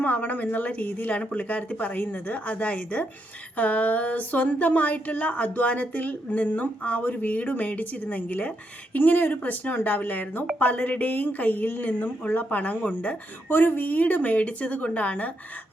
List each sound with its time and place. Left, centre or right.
0.0 s speech: left
13.5 s speech: left